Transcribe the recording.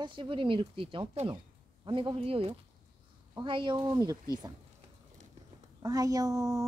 久しぶり、ミルクティーちゃんおったの。雨が降りようよ。おはよう、ミルクティーさん。おはよう。